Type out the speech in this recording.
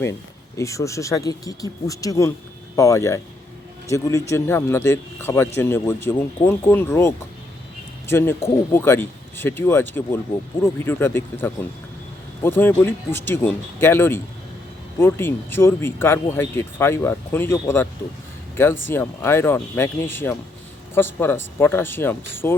এই সর্ষে শাকে কী কী পুষ্টিগুণ পাওয়া যায় যেগুলির জন্য আপনাদের খাবার জন্য বলছি, এবং কোন কোন রোগ জন্যে খুব উপকারী সেটিও আজকে বলবো। পুরো ভিডিওটা দেখতে থাকুন। প্রথমে বলি পুষ্টিগুণ: ক্যালোরি, প্রোটিন, চর্বি, কার্বোহাইড্রেট, ফাইবার, খনিজ পদার্থ, calcium, iron, magnesium, phosphorus, potassium,